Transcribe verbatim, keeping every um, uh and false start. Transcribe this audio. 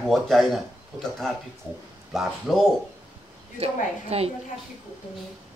หัวใจน่ะพุทธทาสภิกขุปราชญ์โลก อยู่ตรงไหนคะ ใช่ พระธาตุภิกขุตรงนี้